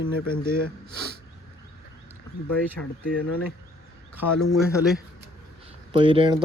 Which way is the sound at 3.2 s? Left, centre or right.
Left.